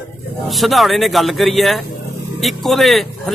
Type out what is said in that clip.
سدھانے نے گل کری ہے، اک اوہدے۔